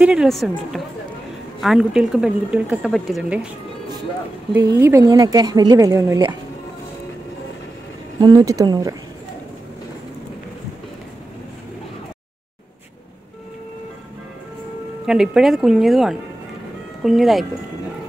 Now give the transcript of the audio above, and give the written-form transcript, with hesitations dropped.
ഒത്തിരി ഡ്രസ്സുണ്ട് കേട്ടോ, ആൺകുട്ടികൾക്കും പെൺകുട്ടികൾക്കൊക്കെ പറ്റിയതുണ്ട്. ഇത് ഈ ബനിയനൊക്കെ വലിയ വിലയൊന്നുമില്ല, 390. കണ്ടോ, ഇപ്പോഴേ അത് കുഞ്ഞതുമാണ്, കുഞ്ഞിതായിപ്പോയി.